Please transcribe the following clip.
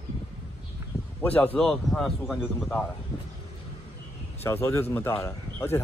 我小时候它的树干就这么大了，小时候就这么大了，而且。